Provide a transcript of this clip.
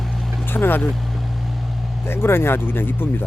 차는 아주 땡그라니 아주 그냥 이쁩니다.